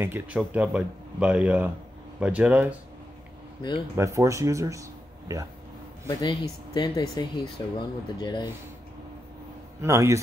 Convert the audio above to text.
Get choked up by Jedis. Really? By Force users? Yeah. But then didn't they say he used to run with the Jedi? No, he used